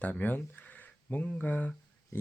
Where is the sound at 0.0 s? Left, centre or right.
Left.